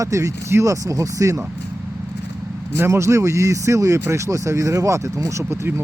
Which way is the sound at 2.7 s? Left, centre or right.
Right.